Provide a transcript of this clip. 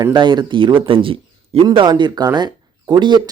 2025 இந்த ஆண்டிற்கான கொடியேற்ற.